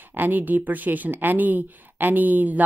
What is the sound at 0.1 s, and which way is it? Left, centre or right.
Speech, right.